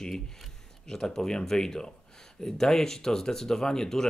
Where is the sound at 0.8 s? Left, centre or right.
Centre.